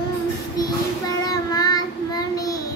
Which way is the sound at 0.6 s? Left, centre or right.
Centre.